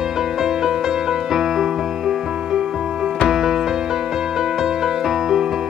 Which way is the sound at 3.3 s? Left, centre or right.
Centre.